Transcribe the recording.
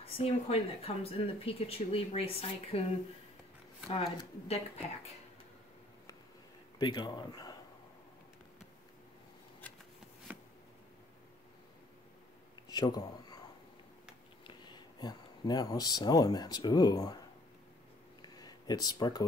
Same coin that comes in the Pikachu Libre Suicune deck pack. Big on. Shelgon. And now Salamence. Ooh. It's sparkly.